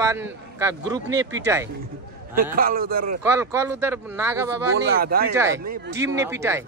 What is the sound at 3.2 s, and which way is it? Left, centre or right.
A man's voice, centre.